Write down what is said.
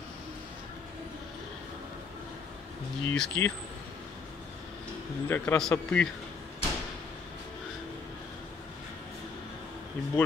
Диски для красоты. И